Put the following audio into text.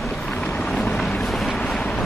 (no speech)